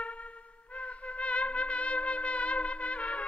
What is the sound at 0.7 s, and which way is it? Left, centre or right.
Trumpet, left.